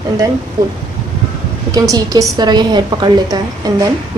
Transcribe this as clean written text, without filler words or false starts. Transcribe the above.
And then pull. You can see किस तरह ये हेयर पकड़ लेता है। And then.